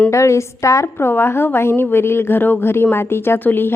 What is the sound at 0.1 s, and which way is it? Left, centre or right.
Speech, left.